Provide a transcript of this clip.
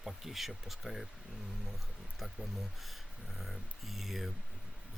Поки що пускай так воно і.